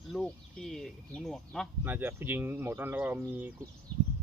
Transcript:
ลูกที่หูหนวกเนาะ น่าจะผู้หญิงหมดนั่นแล้วก็มี